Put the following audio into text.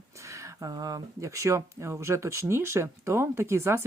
Якщо вже точніше, то такий засіб.